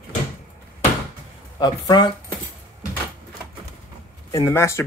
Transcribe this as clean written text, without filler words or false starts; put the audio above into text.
Up front, in the master